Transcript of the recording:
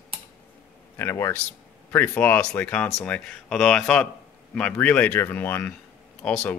And it works pretty flawlessly constantly. Although I thought my relay driven one also